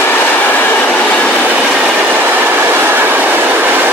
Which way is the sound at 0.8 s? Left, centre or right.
Left.